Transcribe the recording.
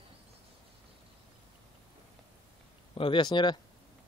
Buenos días, señora.